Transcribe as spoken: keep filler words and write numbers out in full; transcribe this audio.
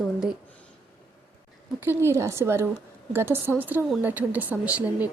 ఉంది. ముఖ్యంగా ఈ రాశివారు గత సంవత్సరం ఉన్నటువంటి సమస్యలన్నీ.